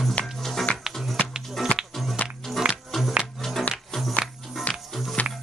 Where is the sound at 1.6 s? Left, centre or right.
Centre.